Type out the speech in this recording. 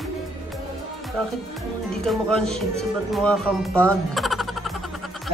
Bakit hindi ka mukhang Shih Tzu? Ba't mukha kang pug?